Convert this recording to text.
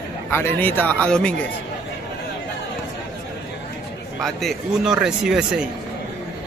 Arenita a Domínguez. Bate 1, recibe 6.